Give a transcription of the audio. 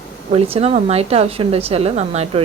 വെളിച്ചെണ്ണ നന്നായിട്ട് ആവശ്യമുണ്ട് വെച്ചാൽ നന്നായിട്ട്.